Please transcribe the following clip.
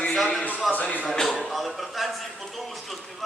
Це не до вас залізну дорогу. Але претензії по тому, що.